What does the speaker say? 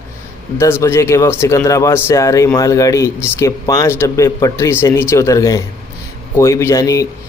10 बजे के वक्त सिकंदराबाद से आ रही मालगाड़ी, जिसके 5 डब्बे पटरी से नीचे उतर गए हैं। कोई भी जानी।